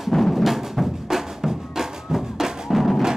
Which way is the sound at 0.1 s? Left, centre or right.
Centre.